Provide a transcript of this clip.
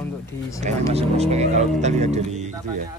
Untuk di Kayaknya masuk prospek kalau kita lihat dari itu ya.